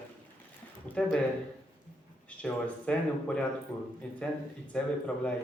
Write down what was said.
У тебе ще ось це не в порядку, і це, і це виправляй.